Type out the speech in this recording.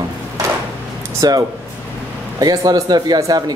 So I guess let us know if you guys have any